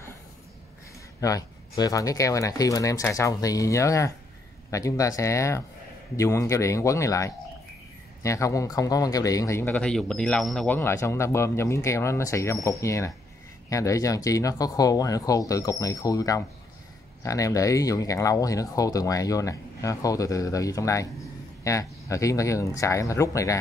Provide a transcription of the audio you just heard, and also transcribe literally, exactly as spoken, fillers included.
Rồi về phần cái keo này nè, khi mà anh em xài xong thì nhớ ha, là chúng ta sẽ dùng băng keo điện quấn này lại nha. Không không có băng keo điện thì chúng ta có thể dùng bịch ni lông chúng ta quấn lại, xong chúng ta bơm cho miếng keo nó nó xì ra một cục như vậy nè nha, để cho chi nó có khô quá thì nó khô từ cục này khô vô trong. Anh em để ví dụ như càng lâu thì nó khô từ ngoài vô nè, nó khô từ từ từ, từ vô trong đây nha. Rồi khi chúng ta cần xài chúng ta rút này ra.